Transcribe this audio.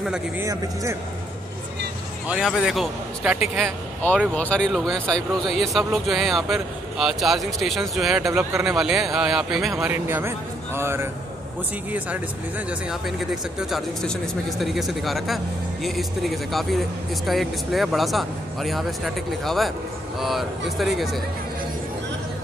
में लगी हुई है यहाँ पे चीज़ें। और यहाँ पे देखो स्टैटिक है और भी बहुत सारे लोग हैं, साइप्रोज हैं, ये सब लोग जो है यहाँ पर चार्जिंग स्टेशंस जो है डेवलप करने वाले हैं यहाँ पे हमारे इंडिया में। और उसी की ये सारे डिस्प्लेज हैं। जैसे यहाँ पे इनके देख सकते हो चार्जिंग स्टेशन इसमें किस तरीके से दिखा रखा है, ये इस तरीके से काफ़ी इसका एक डिस्प्ले है बड़ा सा, और यहाँ पे स्टैटिक लिखा हुआ है और इस तरीके से।